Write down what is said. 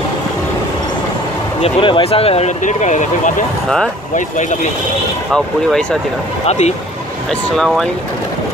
ये पूरे voice delete कर देते फिर बाद में। हाँ, वॉइस अपनी। हाँ, पूरी वॉइस आती ना। आती। अस्सलाम वालेकुम।